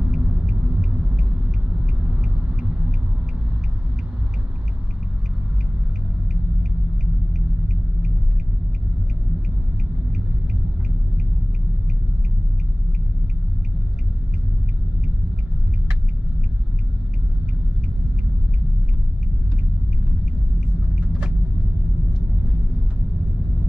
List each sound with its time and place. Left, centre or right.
0.1 s a sound: centre
7.3 s rumble: centre
20.9 s vehicle: right